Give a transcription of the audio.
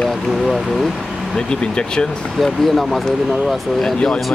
ကျွန်တော်တို့ကဆိုရင် They give injections. ပြန်ပြီးတဲ့နောက်မှာဆိုရင်ကျွန်တော်တို့ကဆိုရင် And